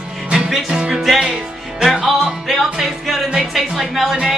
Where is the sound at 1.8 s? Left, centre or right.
Centre.